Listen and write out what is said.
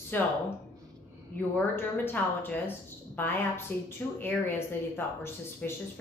So your dermatologist biopsied two areas that he thought were suspicious for